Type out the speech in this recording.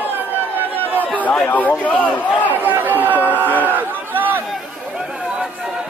Ja, wat het ermee.